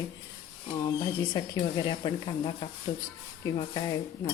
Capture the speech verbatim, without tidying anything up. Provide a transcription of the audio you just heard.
भाजीसाठी वगैरे आपण कांदा कापतोच किंवा काय.